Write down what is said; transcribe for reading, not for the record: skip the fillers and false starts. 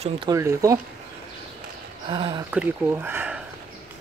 좀 돌리고, 그리고.